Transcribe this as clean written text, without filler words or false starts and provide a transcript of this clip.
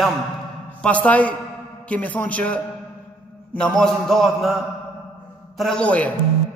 Pastaj kemi thonë që namazi ndahet në tre lloje.